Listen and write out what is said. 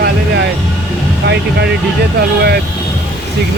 आलेले आहेत. काही ठिकाणी डीजे चालू आहेत. सिग्नल.